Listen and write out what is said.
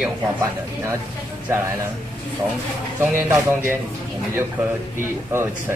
有花瓣的，然后再来呢，从中间到中间，我们就刻第二层。